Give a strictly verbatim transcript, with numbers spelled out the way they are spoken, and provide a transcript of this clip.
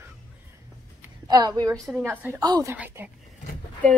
Uh, we were sitting outside. Oh, they're right there. They're